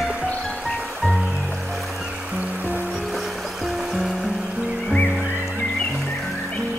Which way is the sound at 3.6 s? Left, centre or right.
Centre.